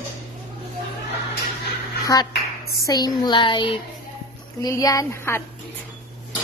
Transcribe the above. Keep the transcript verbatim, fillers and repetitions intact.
Hot, same like Lilian, hot.